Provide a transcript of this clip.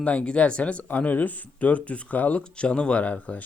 Giderseniz Anölüs 400k'lık canı var arkadaşlar.